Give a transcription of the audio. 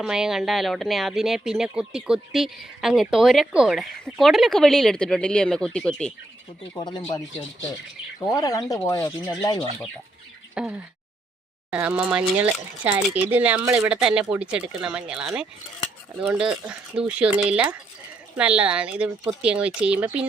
മയം കണ്ടാൽ ഉടനെ അതിനെ പിന്നെ കൊത്തി കൊത്തി അങ്ങ് തൊരക്കോടെ കുടലൊക്കെ വെളിയിലെടുത്തിട്ടുണ്ട് ഇല്ലേ അമ്മ? കൊത്തി കൊത്തി കൊത്തി കുടലും പതിച്ചെടുത്ത് ചോര കണ്ടു പോയോ പിന്നെ എല്ലാവരും കൊത്ത. അമ്മ മഞ്ഞൾ ചാലിക്ക. ഇത് നമ്മളിവിടെ തന്നെ പൊടിച്ചെടുക്കുന്ന മഞ്ഞളാണ്, അതുകൊണ്ട് ദൂഷ്യമൊന്നുമില്ല, നല്ലതാണ്. ഇത് പൊത്തി അങ്ങ് വെച്ച് കഴിയുമ്പോൾ പിന്നെ.